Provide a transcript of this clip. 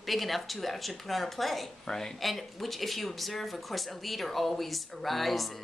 big enough to actually put on a play. Right. And which, if you observe, of course, a leader always arises.